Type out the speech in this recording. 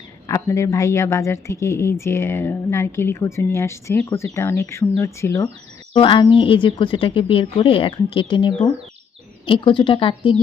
আপনাদের ভাইয়া বাজার থেকে এই যে নারকেলি কচু নিয়ে আসছে, কচুটা অনেক সুন্দর ছিল। তো আমি এই যে কচুটাকে বের করে এখন কেটে নেব। এই কচুটা কাটতে গিয়ে